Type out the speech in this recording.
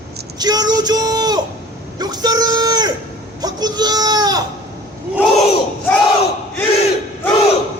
기아노조 역사를 바꾼다! 5, 4, 1, 9.